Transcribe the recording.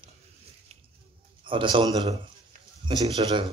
அவர்கிட்ட Soundar music director.